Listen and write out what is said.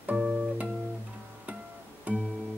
(no speech)